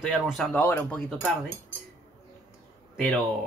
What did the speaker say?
Estoy almorzando ahora un poquito tarde, pero